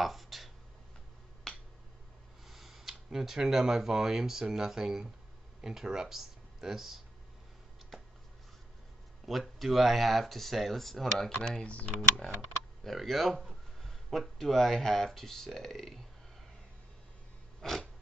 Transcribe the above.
I'm going to turn down my volume so nothing interrupts this. What do I have to say? Let's hold on. Can I zoom out? There we go. What do I have to say?